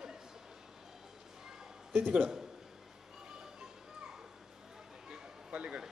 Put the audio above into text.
ते तिकडं. पलीकडे.